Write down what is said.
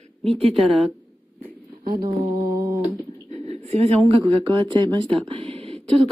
見てたら、すいません、音楽が変わっちゃいました。ちょっと。